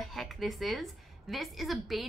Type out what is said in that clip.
Heck this is. This is a